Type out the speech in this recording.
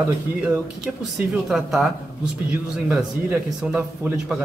Aqui, o que é possível tratar dos pedidos em Brasília, a questão da folha de pagamento?